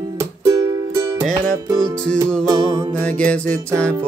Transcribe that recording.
And I pulled too long, I guess it's time for.